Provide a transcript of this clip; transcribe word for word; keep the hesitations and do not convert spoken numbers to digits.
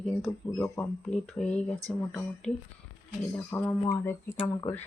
কিন্তু পুজো কমপ্লিট হয়েই গেছে মোটামুটি। এই দেখো আমার মহাদেবকে কেমন করে।